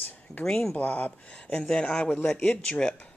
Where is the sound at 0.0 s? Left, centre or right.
Left.